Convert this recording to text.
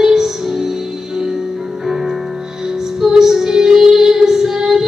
Сил. Спусти.